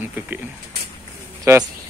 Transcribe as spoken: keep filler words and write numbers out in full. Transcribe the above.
Tuki. Jos.